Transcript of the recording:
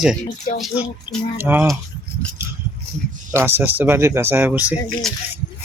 হ্যাঁ, তো আস্তে আস্তে বাড়ির কাছে আয়া পড়ছি।